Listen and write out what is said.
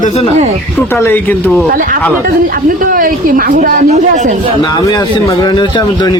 না, টোটালি কিন্তু তাহলে আপনি একটা জিনিস, আপনি তো এই কি মাগুরা নিউজে আছেন? না, আমি আছি মাগুরা নিউজে, আমি দৈনিক।